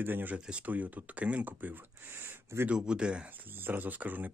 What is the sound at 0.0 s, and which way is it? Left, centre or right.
Speech, right.